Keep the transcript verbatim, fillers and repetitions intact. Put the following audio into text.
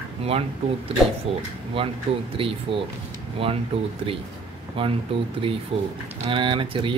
One two three four one two three four one two three one two three four അങ്ങനെ അങ്ങനെ ചെറിയ.